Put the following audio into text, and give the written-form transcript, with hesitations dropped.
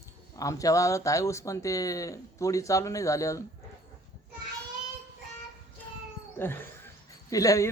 आमच्या वावरात आहे ऊस, पण ते तोडी चालू नाही झाली अजून. तर पिल्या.